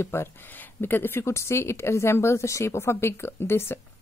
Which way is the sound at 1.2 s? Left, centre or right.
Left.